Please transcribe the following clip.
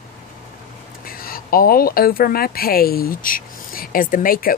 All over my page as the makeup.